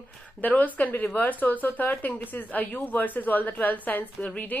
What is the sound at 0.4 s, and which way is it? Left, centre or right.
A woman's voice, left.